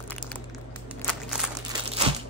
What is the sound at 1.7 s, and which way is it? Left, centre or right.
Crumpling, centre.